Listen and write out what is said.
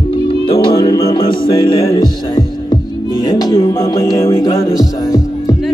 Don't worry, mama, say let it shine. Me and you, mama, yeah, we gonna shine.